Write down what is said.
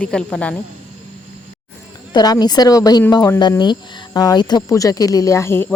कल्पनाने. तर आम्ही सर्व बहीण भावंडांनी इथं पूजा केलेली आहे.